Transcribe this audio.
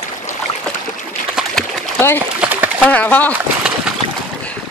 เฮ้ย มาหาพ่อ